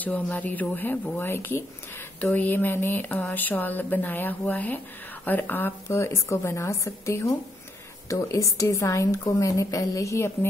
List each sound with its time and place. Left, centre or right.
0.0 s speech: left
5.9 s a woman's voice: left